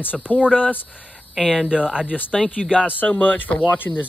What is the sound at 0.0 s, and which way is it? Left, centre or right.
Speech, left.